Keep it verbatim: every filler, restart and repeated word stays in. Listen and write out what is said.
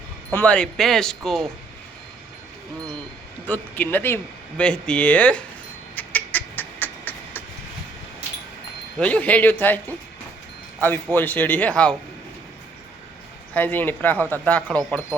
हमारी भैंस को हम्म, दूध की नदी बहती है. જોયું હેડ્યું થાય છે? આવી પોલ શેડી હે હાવ. હાંજીણી પ્રાહવતા દાખલો પડતો.